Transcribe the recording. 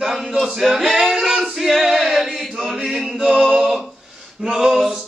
Se alegran, cielito lindo, los.